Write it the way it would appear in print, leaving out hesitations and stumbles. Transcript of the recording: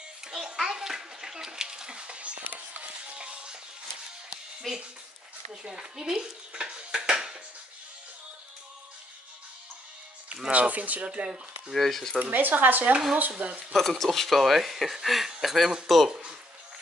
Biep. Dat is leuk. Bibi? Nou. Meestal vindt ze dat leuk. Jezus, wat een... Meestal gaat ze helemaal los op dat. Wat een topspel, hè? Echt helemaal top.